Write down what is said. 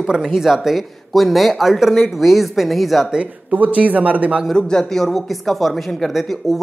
ऊपर नहीं जाते, कोई नए अल्टरनेट वेज पे नहीं जाते, तो वो चीज हमारे दिमाग में रुक जाती है और वो किसका फॉर्मेशन कर देती है?